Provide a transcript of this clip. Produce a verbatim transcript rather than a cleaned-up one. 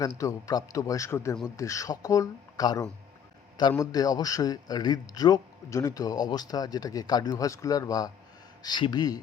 আক্রান্ত প্রাপ্তবয়স্কদের মধ্যে সকল কারণ, তার মধ্যে অবশ্যই হৃদরোগজনিত অবস্থা, যেটাকে কার্ডিওভাস্কুলার বা সিভি।